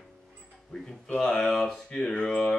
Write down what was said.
We can fly off Skitter.